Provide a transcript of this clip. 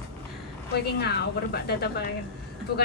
Kowe iki ngawur, Mbak Tata banget. Bukan.